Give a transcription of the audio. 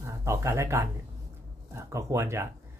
ต่อกันและกันเนี่ย ก็ควรจะ